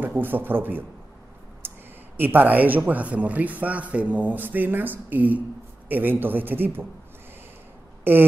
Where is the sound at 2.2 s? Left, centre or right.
Right.